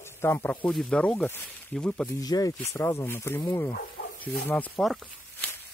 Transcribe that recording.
Там проходит дорога, и вы подъезжаете сразу напрямую через нацпарк.